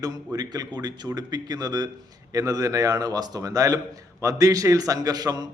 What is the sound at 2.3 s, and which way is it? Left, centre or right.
A man's voice, right.